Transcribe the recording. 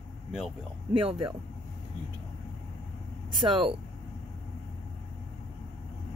Millville. Millville. Utah. So.